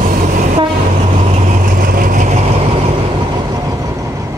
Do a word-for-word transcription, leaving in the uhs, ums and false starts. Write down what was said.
(no speech)